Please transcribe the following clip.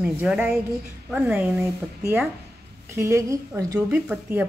जड़ आएगी और नई नई पत्तियाँ खिलेगी और जो भी पत्तियाँ।